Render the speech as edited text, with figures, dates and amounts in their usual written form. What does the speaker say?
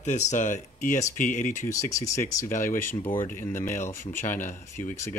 This ESP8266 evaluation board in the mail from China a few weeks ago.